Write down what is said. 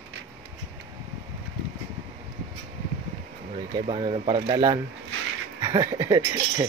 Muli kaibanan ng paradalan.